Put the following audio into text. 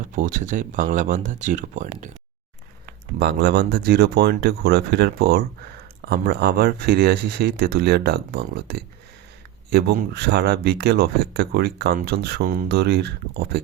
পৌঁছে যাই বাংলাবান্ধা জিরো পয়েন্টে। বাংলাবান্ধা জিরো পয়েন্টে ঘোরাফেরার পর আমরা আবার ফিরে আসি সেই তেঁতুলিয়া ডাক বাংলোতে এবং সারা বিকেল অপেক্ষা করি কাঞ্চন সুন্দরীর অপেক্ষা।